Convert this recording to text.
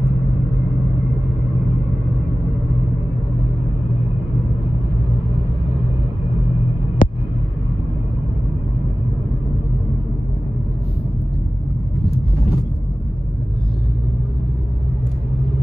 (no speech)